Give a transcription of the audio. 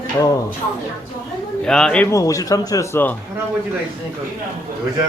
어. 야, 1분 53초였어. 할아버지가 있으니까 여자.